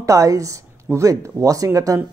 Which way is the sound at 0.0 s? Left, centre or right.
Right.